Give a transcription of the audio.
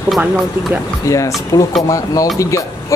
0,03. Ya, 10,03.